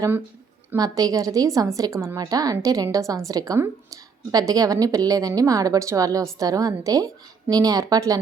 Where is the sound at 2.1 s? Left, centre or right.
Right.